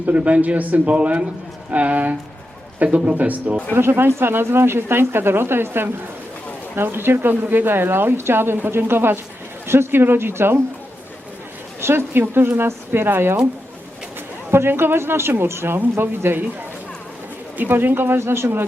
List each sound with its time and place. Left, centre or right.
0.0 s a man's voice: right
3.8 s speech: right
11.8 s speech: right
14.5 s speech: right
17.6 s speech: right